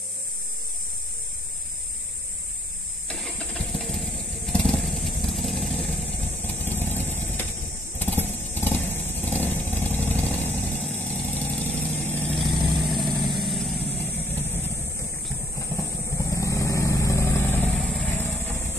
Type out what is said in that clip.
(no speech)